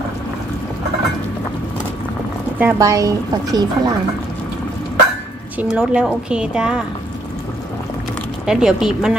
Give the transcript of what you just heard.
จ้าใบผักชีฝรั่ง ชิมรสแล้วโอเคจ้า แล้วเดี๋ยวบีบมะนาว